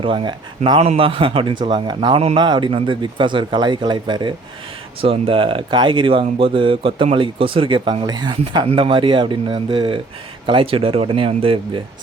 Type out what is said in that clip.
வருவாங்க. நானும் தான் அப்படின்னு சொல்லுவாங்க. நானும்னா அப்படின்னு வந்து பிக் பாஸ் ஒரு கலாய்ப்பார். ஸோ அந்த காய்கறி வாங்கும்போது கொத்தமல்லிக்கு கொசுறு கேட்பாங்களே, அந்த மாதிரி அப்படின்னு வந்து கலாய்ச்சி விடுவார். உடனே வந்து.